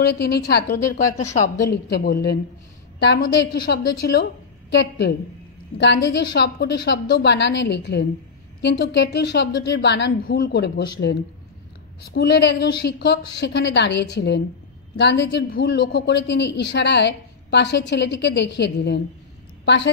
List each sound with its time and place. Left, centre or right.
0.0 s a woman's voice: left
1.3 s a woman's voice: left
1.7 s a woman's voice: left
3.8 s a woman's voice: left
4.1 s a woman's voice: left
12.0 s a woman's voice: left